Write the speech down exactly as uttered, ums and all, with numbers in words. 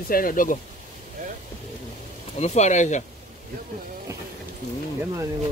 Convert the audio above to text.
Say no dogo. Yeah. I'm father is here. Yeah, man.